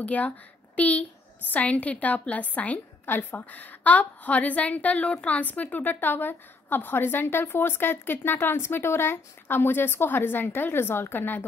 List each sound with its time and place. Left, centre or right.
0.0 s a woman's voice: left